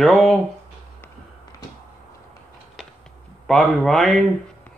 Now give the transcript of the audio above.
Joel, Bobby Ryan.